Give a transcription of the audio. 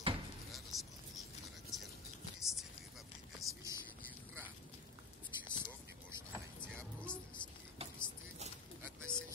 Утра расположены характерные крестины во время освящения храма. В часовне можно найти апостольские кресты, относящиеся